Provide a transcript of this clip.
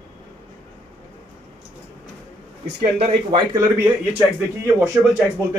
इसके अंदर एक व्हाइट कलर भी है। ये चेक्स देखिए, ये वॉशेबल चेक्स बोलते हैं।